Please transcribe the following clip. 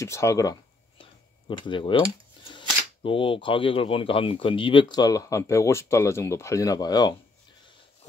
14g 그렇게 되고요. 요거 가격을 보니까 한 200달러, 한 150달러 정도 팔리나 봐요.